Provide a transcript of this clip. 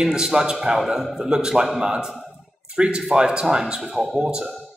In the sludge powder that looks like mud 3 to 5 times with hot water.